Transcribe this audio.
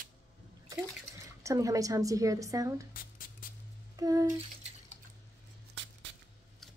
Okay. Tell me how many times you hear the sound. Good.